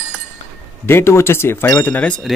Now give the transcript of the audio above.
Day 2 వచ్చేసి 5 అవుతున్నాయి guys.